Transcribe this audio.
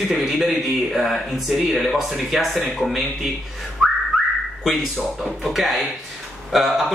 Sentitevi liberi di inserire le vostre richieste nei commenti qui di sotto, ok? A